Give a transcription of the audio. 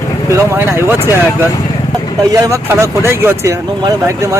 પેલો મારીને આવ્યો છે આગળ. તૈયારીમાં ખાડો ખોદાઈ ગયો છે અને હું મારે બાઇકને.